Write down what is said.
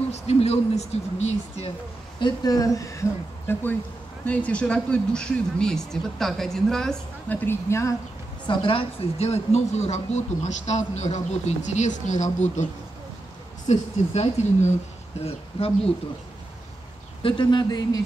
Устремленностью вместе, это такой, знаете, широтой души вместе. Вот так один раз на 3 дня собраться, сделать новую работу, масштабную работу, интересную работу, состязательную работу. Это надо иметь.